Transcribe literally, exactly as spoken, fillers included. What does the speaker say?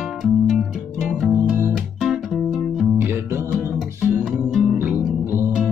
Muhammad ya Rasulullah.